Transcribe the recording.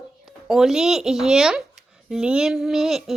Olayım. Limi.